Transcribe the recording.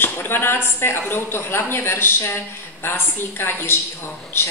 Po 12. A budou to hlavně verše básníka Jiřího.